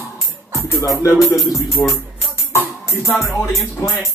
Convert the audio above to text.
Because I've never done this before. He's not an audience plant.